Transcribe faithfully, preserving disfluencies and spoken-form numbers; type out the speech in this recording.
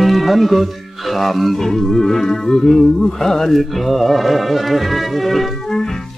것 함부로 할까.